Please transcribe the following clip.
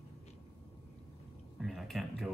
I mean, I can't go